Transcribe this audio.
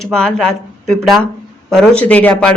Panchmahal, Rajpipla, Bharuch, Dediapada.